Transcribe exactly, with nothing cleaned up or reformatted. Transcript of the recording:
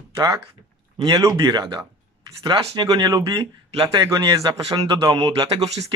Tak? Nie lubi Rada. Strasznie go nie lubi, dlatego nie jest zapraszany do domu, dlatego wszystkie